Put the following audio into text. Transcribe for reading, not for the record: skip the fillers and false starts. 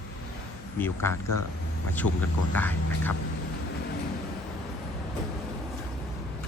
มีโอกาสก็มาชมกันก่อนได้นะครับ